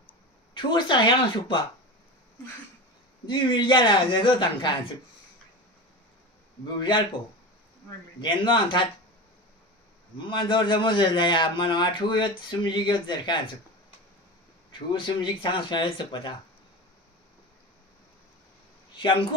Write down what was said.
ཕྲུ་གུ་ས་ཡང་ཤུག་པ། འདི་མི་རྒྱ་ལ་ཟེ་དོ་དང་ཁན་ཚུག། བུ་ཞལ་པོ། རྒན་མོ་ཐད། མ་དོར་དེ་མོ་ཟེར་ལ་ཡ་མ་ན་ཕྲུ་གུ་ཡོད་གསུམ་ཞིག་ཡོད་ཟེར་ཁན་ཚུག། ཕྲུ་གུ་གསུམ་ཞིག་ཚང་སོང་ཡོད་ཚུག་པ་ད། ཤང་ཀུ།